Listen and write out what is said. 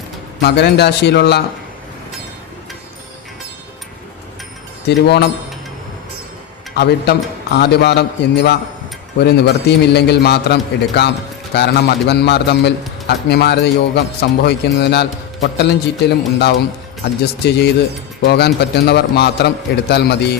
മകരൻ രാശിയിലുള്ള തിരുവോണം, അവിട്ടം, ആദ്യപാദം എന്നിവ ഒരു നിവൃത്തിയുമില്ലെങ്കിൽ മാത്രം എടുക്കാം. കാരണം അധിപന്മാർ തമ്മിൽ അഗ്നിമാരത യോഗം സംഭവിക്കുന്നതിനാൽ പൊട്ടലും ചീറ്റലും ഉണ്ടാവും. അഡ്ജസ്റ്റ് ചെയ്ത് പോകാൻ പറ്റുന്നവർ മാത്രം എടുത്താൽ മതി.